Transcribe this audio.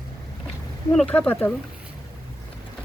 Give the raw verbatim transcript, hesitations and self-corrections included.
Bunu kapatalım.